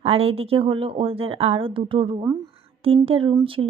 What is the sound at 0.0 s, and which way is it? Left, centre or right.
Speech, right.